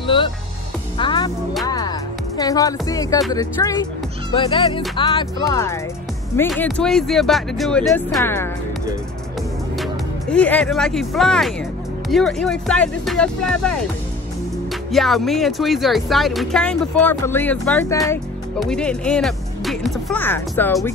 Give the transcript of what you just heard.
Look, iFly. Can't hardly see it because of the tree, but that is iFly. Me and Tweezy about to do it this time. He acted like he flying. You excited to see us fly, baby? Y'all, me and Tweezy are excited. We came before for Leah's birthday, but we didn't end up getting to fly. So we